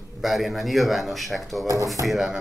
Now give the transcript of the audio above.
Bár én a nyilvánosságtól való félelmem.